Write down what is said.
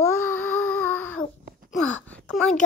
Wow. Come on,